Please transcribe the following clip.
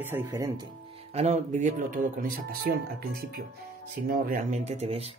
Diferente, a no vivirlo todo con esa pasión al principio, si no realmente te ves.